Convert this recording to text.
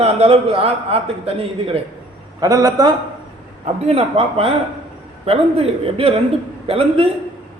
அந்த அளவுக்கு ஆற்றுக்கு தண்ணி இது கிடையாது. கடலில் தான் அப்படியே நான் பார்ப்பேன், பிளந்து எப்படியோ ரெண்டு பிளந்து.